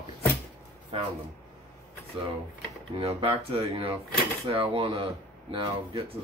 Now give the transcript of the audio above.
Found them. So, you know, back to, you know, let's say I want to now get to